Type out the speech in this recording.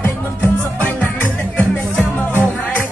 មិនធំសប្បាយណាស់តែចាំមកអូហើយ។